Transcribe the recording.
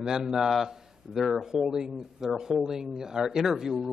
And then they're holding our interview.